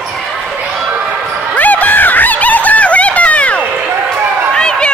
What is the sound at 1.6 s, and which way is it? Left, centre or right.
Snicker, left.